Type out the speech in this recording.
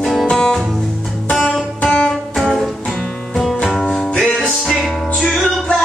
Better stick to.